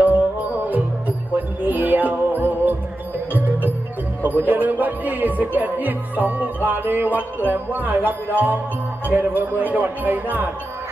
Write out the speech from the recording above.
องคนเดียว ขอบคุณ อย่าลืมครับ21 22 กุมภาพันธ์วัดแหลมว่าครับพี่น้องเขตอำเภอเมืองจังหวัดชัยนาท